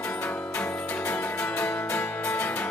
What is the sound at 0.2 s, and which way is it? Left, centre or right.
Music, left.